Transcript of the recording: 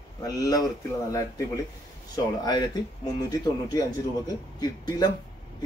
നല്ല വൃത്തിയുള്ള നല്ല അടിപൊളി ഷോള് 1395 രൂപക്ക് കിട്ടിലം.